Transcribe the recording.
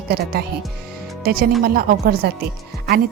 करत आहे, त्याच्याने मला अवघड जाते आणि.